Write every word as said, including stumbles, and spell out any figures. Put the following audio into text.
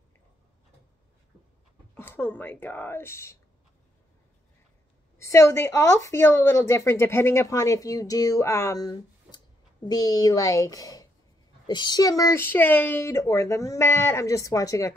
Oh my gosh. So they all feel a little different depending upon if you do um, the like the shimmer shade or the matte. I'm just swatching a